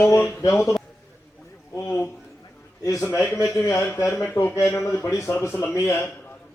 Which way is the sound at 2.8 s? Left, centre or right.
Left.